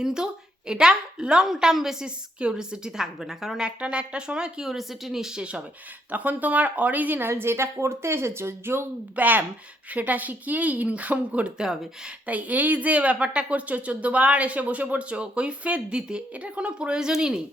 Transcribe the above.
কিন্তু এটা long term basis curiosity থাকবে না, কারণ একটা না একটা সময় কিউরিওসিটি নিঃশেষ হবে। তখন তোমার অরিজিনাল যেটা করতে এসেছো, যোগ ব্যায়াম, সেটা শিখিয়েই ইনকাম করতে হবে। তাই এই যে ব্যাপারটা করছো, 14 বার এসে বসে পড়ছো কৈফিয়ত দিতে, এটা কোনো প্রয়োজনই নেই।